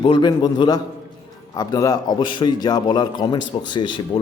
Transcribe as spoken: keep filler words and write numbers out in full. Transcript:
বলবেন বন্ধুরা, আপনারা অবশ্যই যা বলার কমেন্টস বক্সে এসে বলবেন।